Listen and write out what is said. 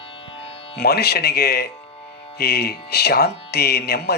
ಮನುಷ್ಯನಿಗೆ ಈ ಶಾಂತಿ ನೆಮ್ಮದಿ.